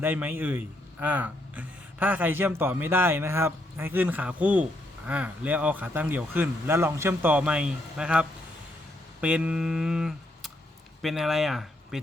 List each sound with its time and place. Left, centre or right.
0.0 s a man's voice: centre
9.2 s a sound: centre
11.0 s speech: centre